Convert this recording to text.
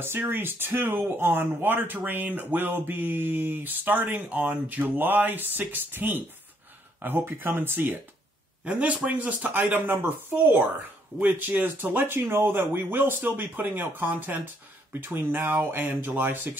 Series 2 on Water to Rain will be starting on July 16th. I hope you come and see it. And this brings us to item number 4, which is to let you know that we will still be putting out content between now and July 16th.